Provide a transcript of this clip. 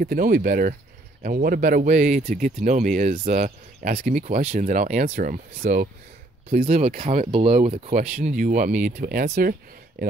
Get to know me better. And what a better way to get to know me is asking me questions, and I'll answer them. So please leave a comment below with a question you want me to answer, and